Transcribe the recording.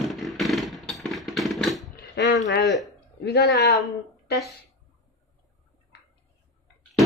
And we're gonna test.